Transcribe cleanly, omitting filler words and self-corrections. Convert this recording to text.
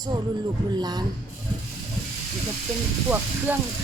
โชว์รุ่นลูกรุ่นหลาน นี่ก็เป็นพวกเครื่อง